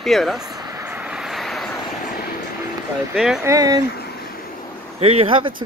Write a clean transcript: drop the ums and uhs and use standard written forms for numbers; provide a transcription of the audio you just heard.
Piedras. Right there, and here you have it.